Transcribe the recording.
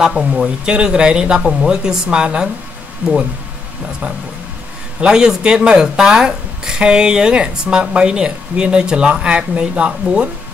16អញ្ចឹងឫសការ៉េនៃ16គឺស្មើនឹង4បាទស្មើ4ឥឡូវយើងសង្កេតមើលតើ k យើងស្មើ3នេះវានៅចន្លោះ f នៃដក4។